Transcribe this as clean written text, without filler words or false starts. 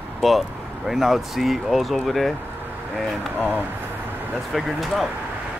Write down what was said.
But right now, it's CEO's over there, and let's figure this out.